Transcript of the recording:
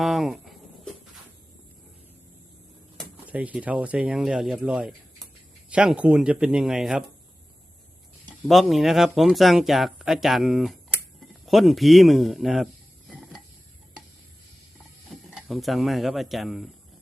อง ใส่ขี้เถ้าใส่หยังแล้วเรียบร้อย ช่างคูณจะเป็นยังไงครับ บล็อกนี้นะครับ ผมสั่งจากอาจารย์ ค้นผีมือนะครับ ผมสั่งมาครับอาจารย์